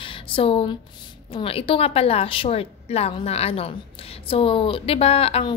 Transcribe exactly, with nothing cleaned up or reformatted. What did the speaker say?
So, uh, ito nga pala, short lang na ano. So, 'di ba ang